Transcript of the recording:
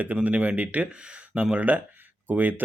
എടുക്കുന്നതിന് വേണ്ടിയിട്ട് നമ്മളുടെ കുവൈത്ത്.